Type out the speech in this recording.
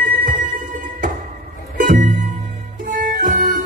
(no speech)